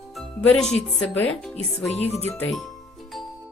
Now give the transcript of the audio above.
Бережіть себе і своїх дітей.